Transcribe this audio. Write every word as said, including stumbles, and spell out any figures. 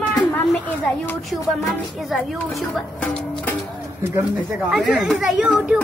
Mommy is a YouTuber. Mommy is a YouTuber. गन्ने से काम है। Is a YouTuber.